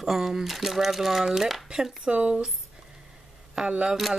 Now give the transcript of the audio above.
The Revlon lip pencils. I love my